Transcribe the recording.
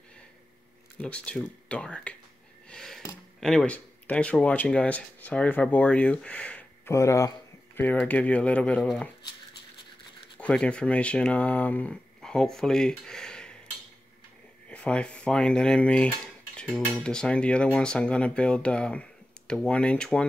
Looks too dark. Anyways, thanks for watching, guys. Sorry if I bore you, but here I give you a little bit of a quick information. Hopefully, if I find it in me to design the other ones, I'm gonna build the 1-inch one.